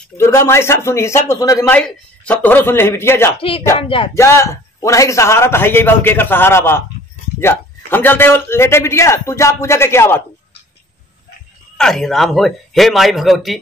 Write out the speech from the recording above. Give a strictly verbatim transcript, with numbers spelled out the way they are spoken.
दुर्गा माई सब सुनी, सबको सुनत माई, सब तोहरो सुन ले बिटिया। जा। ठीक है, हम जात। जा, उन्हीं के सहारा तो है ही बा, उनके एकर सहारा बा। जा, हम चलते हो लेटे बिटिया, तू जा पूजा के क्या बात। अरे राम हो, हे माई भगवती।